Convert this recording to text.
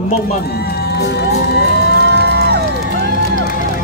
Moment.